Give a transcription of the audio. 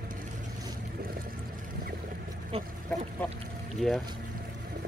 Yeah.